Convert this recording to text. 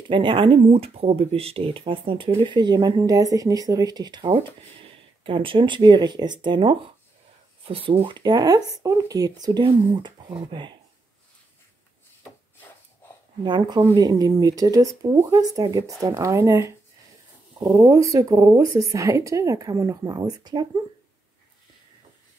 Wenn er eine Mutprobe besteht, was natürlich für jemanden, der sich nicht so richtig traut, ganz schön schwierig ist. Dennoch versucht er es und geht zu der Mutprobe. Und dann kommen wir in die Mitte des Buches. Da gibt's dann eine große, große Seite. Da kann man nochmal ausklappen.